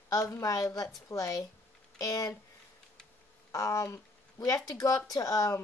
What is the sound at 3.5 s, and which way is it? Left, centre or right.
Speech, left.